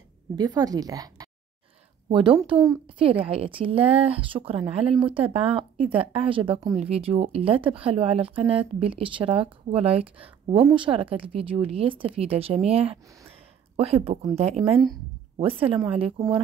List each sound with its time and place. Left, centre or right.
0.4 s a woman's voice: centre